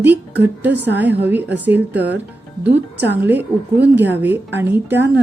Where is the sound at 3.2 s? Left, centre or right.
Centre.